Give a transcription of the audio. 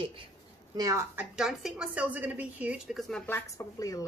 Now, I don't think my cells are going to be huge because my black's probably a